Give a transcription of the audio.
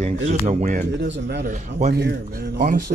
There's no wind. It doesn't matter. I don't care, man. Honestly.